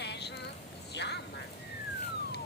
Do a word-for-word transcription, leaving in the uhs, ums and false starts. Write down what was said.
Обережно, яма.